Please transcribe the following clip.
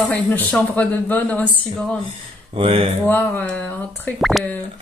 Une chambre de bonne aussi grande. Ouais. Voir un truc.